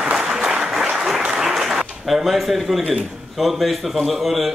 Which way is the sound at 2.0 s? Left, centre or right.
Centre.